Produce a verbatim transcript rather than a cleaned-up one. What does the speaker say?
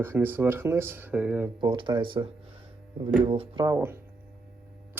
Вниз, вверх, вниз, е, повертається вліво-вправо.